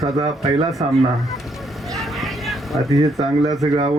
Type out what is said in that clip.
पहिला सामना अतिशय चांगल्याचं ग्राउंड.